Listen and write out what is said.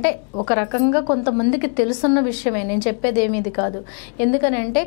అంటే ఒక రకంగా కొంతమందికి తెలుసున్న విషయమే, నేను చెప్పేది ఏమీ ఇది కాదు. ఎందుకనంటే